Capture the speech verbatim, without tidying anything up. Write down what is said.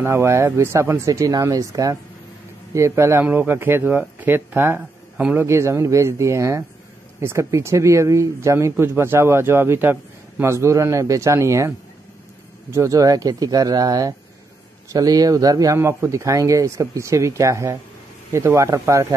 बना हुआ है, बिरसापन सिटी नाम है इसका। ये पहले हम लोगों का खेत हुआ खेत था, हम लोग ये ज़मीन बेच दिए हैं। इसके पीछे भी अभी ज़मीन कुछ बचा हुआ जो अभी तक मजदूरों ने बेचा नहीं है, जो जो है खेती कर रहा है। चलिए उधर भी हम आपको दिखाएंगे इसके पीछे भी क्या है। ये तो वाटर पार्क है।